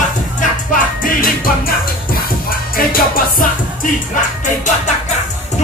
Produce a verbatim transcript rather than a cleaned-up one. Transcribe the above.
Nagpabiling banga kay kabasa, tira kay bataka.